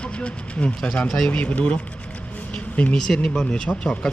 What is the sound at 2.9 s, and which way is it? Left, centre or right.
Speech, centre.